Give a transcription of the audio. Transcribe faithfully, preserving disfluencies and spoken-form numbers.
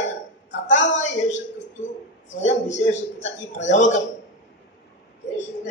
കർത്താവായ യേശു ക്രിസ്തു സ്വയം വിശേഷിപ്പിച്ച ഈ പ്രയോഗം യേശുവിന്റെ.